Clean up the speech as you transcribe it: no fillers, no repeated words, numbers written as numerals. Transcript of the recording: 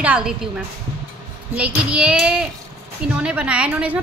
डाल देती हूँ मैं, लेकिन ये इन्होंने बनाया, इन्होंने इसमें।